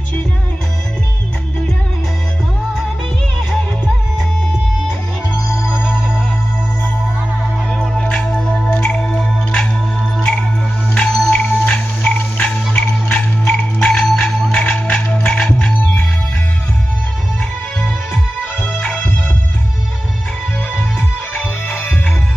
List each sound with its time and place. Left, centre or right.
5.7 s music: centre
7.7 s music: centre
14.7 s music: left